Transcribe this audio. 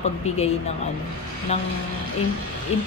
Pagbigay ng ano, ng.